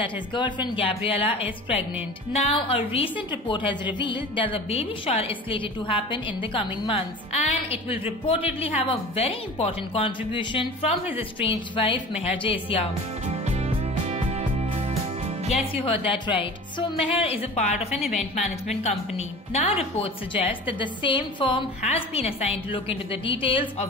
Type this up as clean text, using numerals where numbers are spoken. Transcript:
That his girlfriend Gabriella is pregnant. Now, a recent report has revealed that the baby shower is slated to happen in the coming months, and it will reportedly have a very important contribution from his estranged wife Mehr Jesia. Yes, you heard that right. So Mehr is a part of an event management company. Now reports suggest that the same firm has been assigned to look into the details of